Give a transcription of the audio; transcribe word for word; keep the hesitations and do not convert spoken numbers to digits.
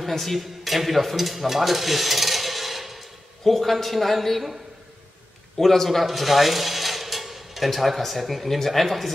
Prinzip entweder fünf normale Trays hochkant hineinlegen oder sogar drei Dentalkassetten, indem Sie einfach diese